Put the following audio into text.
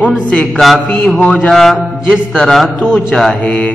उनसे काफी हो जा जिस तरह तू चाहे।